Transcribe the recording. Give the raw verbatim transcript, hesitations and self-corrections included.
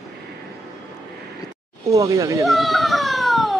ओ आ गई आ गई आ गई।